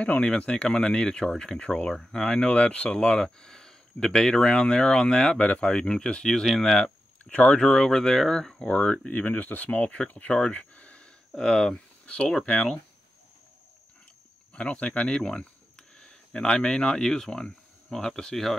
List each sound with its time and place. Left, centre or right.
0.0 s speech: centre
7.6 s speech: centre
11.3 s speech: centre
14.5 s speech: centre